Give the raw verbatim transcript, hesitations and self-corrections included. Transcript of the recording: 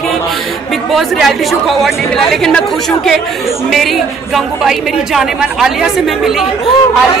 Big boss reality show का award नहीं मिला, लेकिन मैं खुश हूँ कि मेरी गंगूबाई, मेरी जाने मन आलिया से मैं मिली। आलिया।